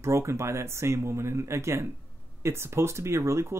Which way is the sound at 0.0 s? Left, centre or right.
Right.